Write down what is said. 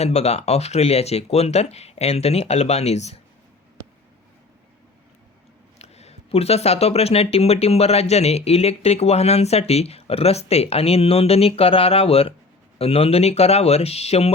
आहेत बघा ऑस्ट्रेलियाचे. कोण तर अँथनी अल्बानीज. पुढचा सातवा प्रश्न आहे, टिंबटिंब राज्याने इलेक्ट्रिक वाहनांसाठी रस्ते आणि नोंदणी करावर 100.